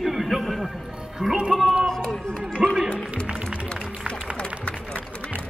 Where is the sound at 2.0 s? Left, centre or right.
Left.